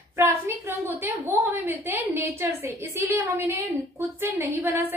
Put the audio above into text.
प्राथमिक रंग होते हैं वो हमें मिलते हैं नेचर से, इसीलिए हम इन्हें खुद से नहीं बना सकते।